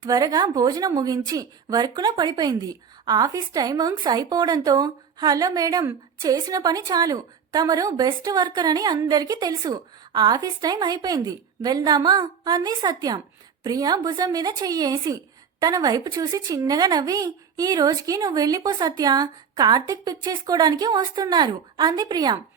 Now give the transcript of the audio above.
త్వరగా భోజనం ముగించి వర్కులో పడిపోయింది. ఆఫీస్ టైమింగ్స్ అయిపోవడంతో, హలో మేడం, చేసిన పని చాలు, తమరు బెస్ట్ వర్కర్ అని అందరికీ తెలుసు, ఆఫీస్ టైం అయిపోయింది, వెళ్దామా అంది సత్యం. ప్రియా భుజం మీద చెయ్యేసి తన వైపు చూసి చిన్నగా నవ్వి, ఈ రోజుకి నువ్వు వెళ్ళిపో సత్య, కార్తిక్ పిక్ చేసుకోవడానికి వస్తున్నారు అంది ప్రియా.